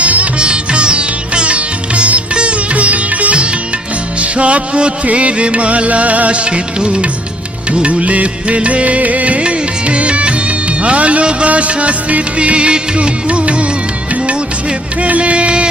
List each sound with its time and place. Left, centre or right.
0.0 s music: right
0.3 s music: right
2.3 s sitar: right
4.2 s music: right
6.3 s music: right
8.0 s music: right
9.4 s music: right
11.4 s music: right
14.2 s music: right
15.0 s music: right